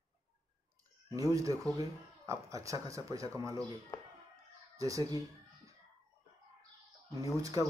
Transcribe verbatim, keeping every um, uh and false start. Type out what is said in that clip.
News देखोगे आप अच्छा खासा पैसा कमा लोगे। जैसे कि न्यूज़ का।